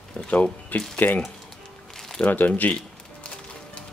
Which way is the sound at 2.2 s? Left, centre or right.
Left.